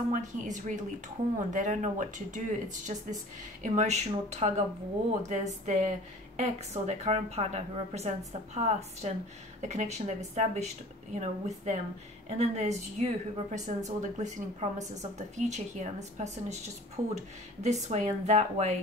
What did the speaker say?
Someone here is really torn. They don't know what to do. It's just this emotional tug of war. There's their ex or their current partner who represents the past and the connection they've established, you know, with them. And then there's you who represents all the glistening promises of the future here. And this person is just pulled this way and that way.